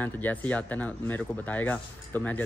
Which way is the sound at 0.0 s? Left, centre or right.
Centre.